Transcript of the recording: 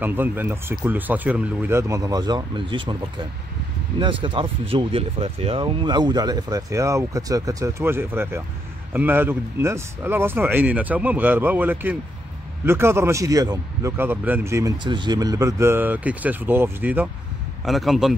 كنظن بان خصو يكون l'ossature من الوداد، من الرجاء، من الجيش، من بركان. الناس كتعرف الجو ديال افريقيا ومعوده على افريقيا وكتواجه افريقيا. اما هذوك الناس على راسنا وعينينا، تا هما مغاربة، ولكن le cadre ماشي ديالهم. le cadre بنادم جاي من الثلج، جاي من البرد، كيكتشف ظروف جديدة. أنا كنظن.